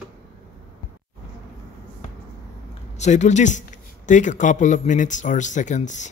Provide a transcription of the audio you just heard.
So it will just take a couple of minutes or seconds.